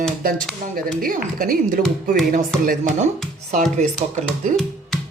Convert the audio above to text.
దంచుకున్నాం కదండి, అందుకని ఇందులో ఉప్పు వేయనవసరం లేదు, మనం సాల్ట్ వేసుకోక్కర్లేదు.